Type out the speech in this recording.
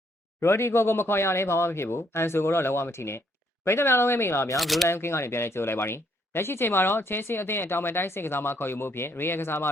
ရိုဒီဂိုကိုမခေါ်ရလဲဘာမှမဖြစ်ဘူး။အန်ဆိုကိုတော့လုံးဝမထိနဲ့။ပရိသတ်များလုံးပဲမင်္ဂလာများ Blue Lion King ကနေပြန်လည်ကြိုလိုက်ပါရင်လက်ရှိချိန်မှာတော့ Chelsea အသင်းအတောင်ပံတိုက်စစ်ကစားသမားခေါ်ယူမှုဖြင့် Real ကစားသမား။